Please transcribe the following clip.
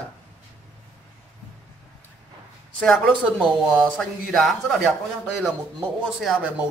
Xe có lớp sơn màu xanh ghi đá rất là đẹp các nhá. Đây là một mẫu xe về màu.